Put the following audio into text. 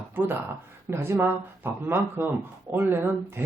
바쁘다. 근데 하지만 바쁜 만큼 원래는.